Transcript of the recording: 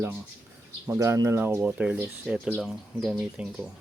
Lang. Magano lang ako waterless. Ito lang gamitin ko.